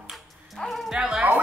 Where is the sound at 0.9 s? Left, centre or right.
Centre.